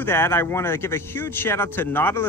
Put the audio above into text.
That I want to give a huge shout out to Nautilus.